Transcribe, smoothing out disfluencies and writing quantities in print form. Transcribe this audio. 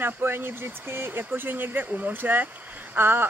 Napojeni vždycky jakože někde u moře a